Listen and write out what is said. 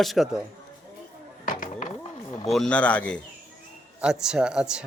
বয়স কত? ও বন্যার আগে। আচ্ছা আচ্ছা।